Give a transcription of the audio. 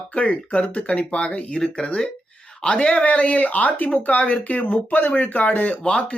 மக்கள் கருத்து கணிப்பாக இருக்கிறது. அதே வேளையில் அதிமுகவிற்கு 30 விழுக்காடு வாக்கு.